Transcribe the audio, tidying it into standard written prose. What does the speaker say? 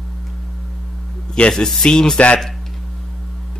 Yes, it seems that.